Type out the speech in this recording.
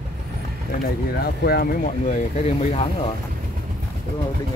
Cây này thì đã khoe với mọi người cái đây mấy tháng rồi. Định.